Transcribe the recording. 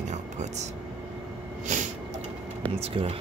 Outputs. Let's go to